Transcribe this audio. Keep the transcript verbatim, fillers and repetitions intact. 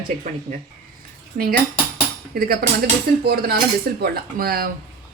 Check பண்ணிக்கோங்க. நீங்கள் இதுக்கப்புறம் வந்து விசில் போடுறதுனால விசில் போடலாம்.